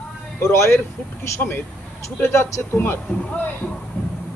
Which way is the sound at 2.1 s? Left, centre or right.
Left.